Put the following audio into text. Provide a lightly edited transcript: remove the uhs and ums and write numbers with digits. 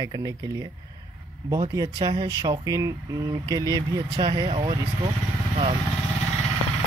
करने के लिए बहुत ही अच्छा है, शौकीन के लिए भी अच्छा है। और इसको।